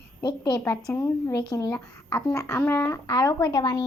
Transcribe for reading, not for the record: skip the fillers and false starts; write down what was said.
দেখতেই পাচ্ছেন, রেখে নিলাম। আমরা আরও কয়টা বানিয়ে।